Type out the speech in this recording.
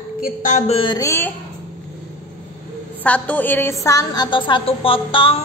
Kita beri satu irisan atau satu potong.